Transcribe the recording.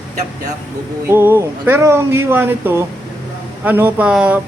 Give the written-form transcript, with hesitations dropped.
Chop chop, bubuin. Oo. Pero ang hiwa nito, ano pa.